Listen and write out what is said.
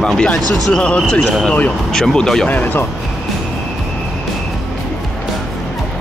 方便。在吃吃喝喝，这里全部都有，全部都有。哎，没错。